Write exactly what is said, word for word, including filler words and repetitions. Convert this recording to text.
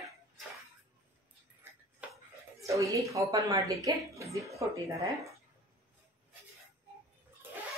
So ಇಲ್ಲಿ open ಮಾಡಲಿಕ್ಕೆ zip ಕೊಟ್ಟಿದ್ದಾರೆ.